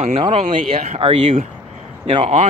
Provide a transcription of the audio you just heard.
Not only are you, you know, on